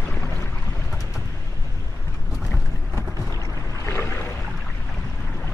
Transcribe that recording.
(no speech)